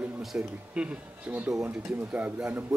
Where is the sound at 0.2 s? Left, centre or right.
Centre.